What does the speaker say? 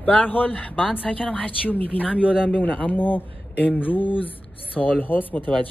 به هر حال من سعی کردم هر چی رو می‌بینم یادم بمونه، اما امروز سالهاست متوجه.